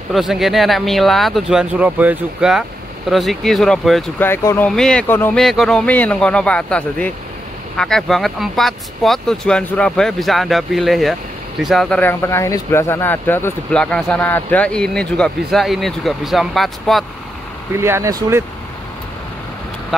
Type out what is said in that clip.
Terus yang kene enek Mila tujuan Surabaya juga. Terus iki Surabaya juga, ekonomi, ekonomi, ekonomi nang kono Pak atas. Jadi akeh banget, 4 spot tujuan Surabaya bisa Anda pilih ya. Di shelter yang tengah ini sebelah sana ada, terus di belakang sana ada, ini juga bisa, ini juga bisa, 4 spot. Pilihannya sulit.